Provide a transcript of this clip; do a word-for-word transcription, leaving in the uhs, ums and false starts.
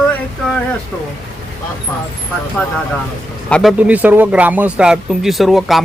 एक हे असतो, पाच पाच दहा दहा. आता तुम्ही सर्व ग्रामस्थ आहात, तुमची सर्व काम.